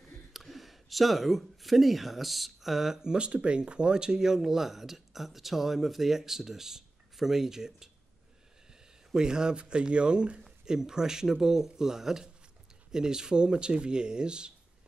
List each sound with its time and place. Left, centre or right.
0.3 s speech: centre
9.1 s speech: centre